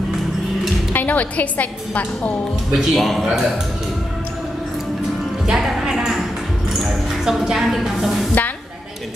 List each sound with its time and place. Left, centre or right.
0.9 s a woman's voice: centre
2.7 s a man's voice: centre
5.5 s music: centre
6.7 s a woman's voice: centre